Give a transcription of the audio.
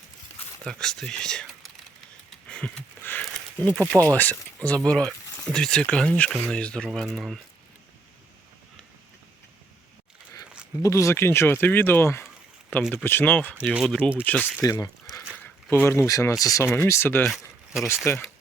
Так стоїть. Ну, попалася, забираю. Дивіться, яка ніжка в неї здоровенна. Буду закінчувати відео там, де починав його другу частину. Повернувся на це саме місце, де росте.